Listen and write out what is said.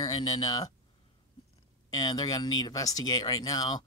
And then, and they're gonna need to investigate right now.